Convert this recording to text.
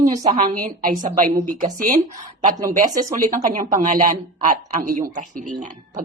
Sa hangin ay sabay mo bigkasin tatlong beses ulit ang kanyang pangalan at ang iyong kahilingan.